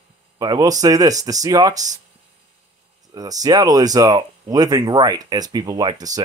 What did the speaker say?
But I will say this, the Seahawks, Seattle is living right, as people like to say.